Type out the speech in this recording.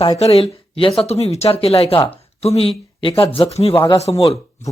काय करेल याचा तुम्ही विचार केलाय का? तुम्ही एका जखमी वाघासमोर.